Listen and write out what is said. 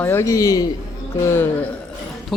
여기 그.